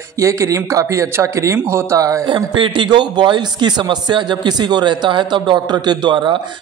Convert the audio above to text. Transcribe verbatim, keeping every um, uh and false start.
ये क्रीम काफ़ी अच्छा क्रीम होता है। एम्पेटिगो बॉइल्स की समस्या जब किसी को रहता है तब डॉक्टर के द्वारा।